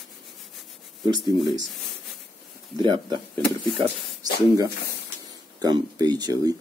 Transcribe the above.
Îl stimulezi. Dreapta pentru ficat, stânga, cam pe aici îi.